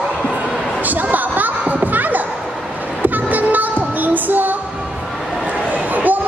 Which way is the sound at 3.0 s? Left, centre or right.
Right.